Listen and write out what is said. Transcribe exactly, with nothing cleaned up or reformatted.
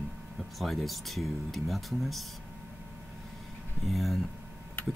Apply this to the metalness, and we